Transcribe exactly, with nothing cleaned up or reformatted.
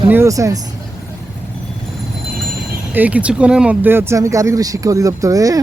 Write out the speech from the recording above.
Neuroscience. এই কিছুক্ষণের মধ্যে হচ্ছে আমি কারিগরি শিক্ষা অধিদপ্তরে।